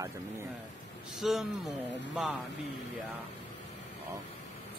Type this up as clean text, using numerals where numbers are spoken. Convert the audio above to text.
怎么念？圣母玛利亚。好。